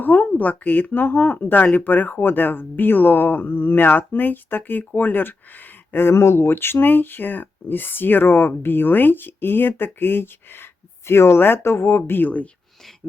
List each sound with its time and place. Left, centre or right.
0.0 s speech: left
6.0 s speech: left